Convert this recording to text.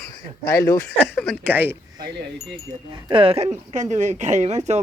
หลายหลุม มันไกล ไปเรื่อยที่เกียรติเนาะ เออ คันอยู่ไกลๆ มาส่ง